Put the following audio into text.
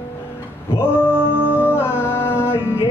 Oh.